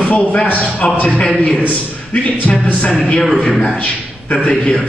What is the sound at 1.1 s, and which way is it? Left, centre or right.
Speech, centre.